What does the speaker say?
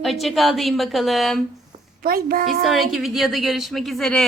Hoşça kal deyin bakalım. Bay bay. Bir sonraki videoda görüşmek üzere.